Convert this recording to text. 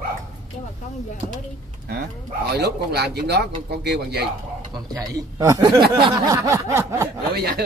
Kêu bằng con vợ đi. Hả? Hồi lúc con làm chuyện đó con kêu bằng gì? Con chị. Rồi bây giờ.